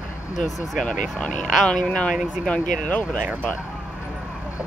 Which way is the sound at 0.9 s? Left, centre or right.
Centre.